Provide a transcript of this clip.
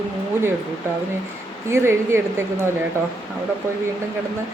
മൂലയുണ്ട് കേട്ടോ, അവന് തീരെ എഴുതിയെടുത്തേക്കുന്ന പോലെ കേട്ടോ. അവിടെ പോയി വീണ്ടും കിടന്ന്.